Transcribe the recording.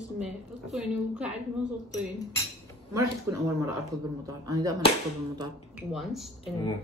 اسمه الطين وقاعد نص الطين. ما راح تكون أول مرة اركض بالمطار، أنا دائما اركض بالمطار. Once in.